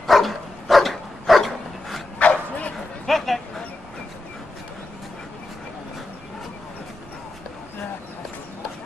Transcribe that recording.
Vertrek.